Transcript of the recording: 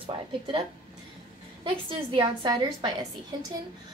That's why I picked it up. Next is The Outsiders by S.E. Hinton.